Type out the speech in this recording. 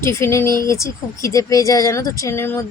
টিফিনে নিয়ে গেছি, খুব খিদে পেয়ে যায় জানো তো ট্রেনের মধ্যে।